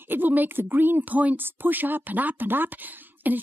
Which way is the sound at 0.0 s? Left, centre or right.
Right.